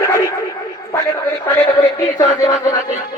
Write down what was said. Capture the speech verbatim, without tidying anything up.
পালে করে পালে করে তিনশো আশি মাস আছে।